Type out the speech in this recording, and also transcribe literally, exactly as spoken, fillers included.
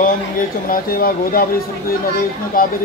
ओम गंगे च यमुना चैव गोदावरी सरस्वती नर्मदे विष्णु कावेरी।